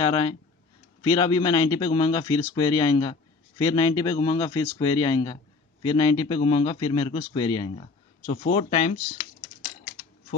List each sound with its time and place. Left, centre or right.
0.0 s a man's voice: centre